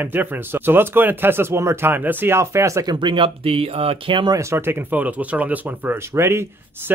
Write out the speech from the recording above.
Difference. So let's go ahead and test this one more time. Let's see how fast I can bring up the camera and start taking photos. We'll start on this one first. Ready, set.